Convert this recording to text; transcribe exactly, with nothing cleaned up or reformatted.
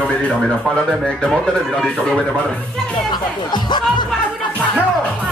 Me leader, me no follow them, make them out of them in a big trouble with them. No.